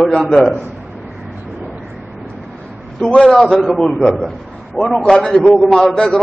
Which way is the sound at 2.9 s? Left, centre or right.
Centre.